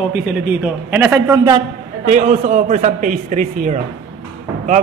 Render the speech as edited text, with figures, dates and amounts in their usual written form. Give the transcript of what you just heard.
Coffee sila dito. And aside from that, they also offer some pastries here. Oh.